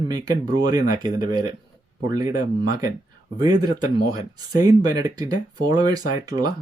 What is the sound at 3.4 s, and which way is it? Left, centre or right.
Speech, centre.